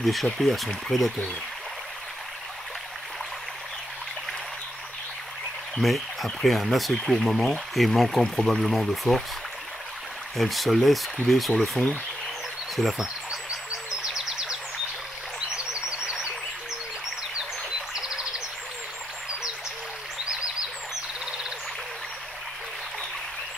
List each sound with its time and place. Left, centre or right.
0.0 s speech: centre
5.8 s speech: centre
10.3 s speech: centre
13.0 s bird: centre
17.9 s bird: centre